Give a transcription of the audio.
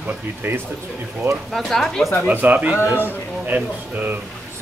What we tasted before. Wasabi? Wasabi. Wasabi, yes. And.